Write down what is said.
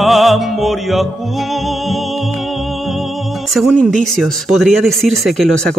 Según indicios, podría decirse que los